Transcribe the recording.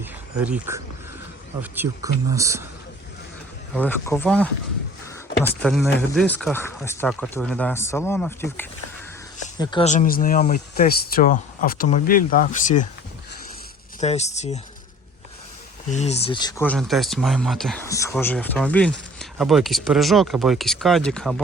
Рік. Автівка у нас легкова, на стальних дисках. Ось так от виглядає салон автівки. Як каже мій знайомий, тесть цього автомобіль, так, всі тесті їздять. Кожен тесть має мати схожий автомобіль. Або якийсь пиріжок, або якийсь кадік, або